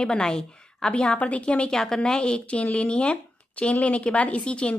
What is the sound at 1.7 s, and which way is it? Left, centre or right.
Speech, centre.